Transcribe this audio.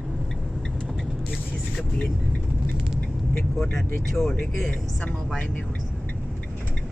Det tyske bil. Det går der, det kjølige samme vei med oss.